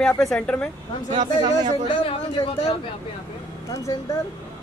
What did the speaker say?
यहाँ पे सेंटर में, यहाँ पे सामने, यहाँ पे। Ma'am centre.